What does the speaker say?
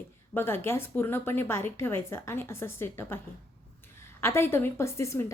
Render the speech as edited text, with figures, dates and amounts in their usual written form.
बघा, गॅस पूर्णपणे बारीक ठेवायचा आणि असा सेटअप आहे. आता इथं मी 35 मिनिटां.